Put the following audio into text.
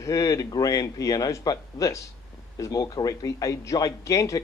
Heard grand pianos, but this is more correctly a gigantic.